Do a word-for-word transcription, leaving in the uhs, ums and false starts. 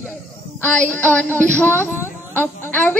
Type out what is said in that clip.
I, on behalf of every